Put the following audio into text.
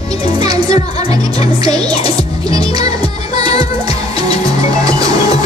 อยากเป็นแฟนจะรออะไรก็แค่มา say yes พี่นี้มาบ้าง